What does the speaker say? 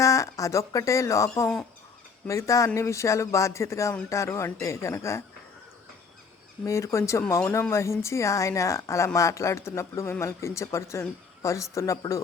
అదొక్కటే లోపం, మిగతా అన్ని విషయాలు బాధ్యతగా ఉంటారు అంటే కనుక మీరు కొంచెం మౌనం వహించి ఆయన అలా మాట్లాడుతున్నప్పుడు, మిమ్మల్ని కించపరుస్తున్నప్పుడు.